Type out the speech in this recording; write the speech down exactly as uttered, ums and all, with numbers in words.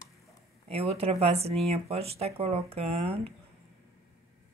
Em outra vasilhinha pode estar colocando.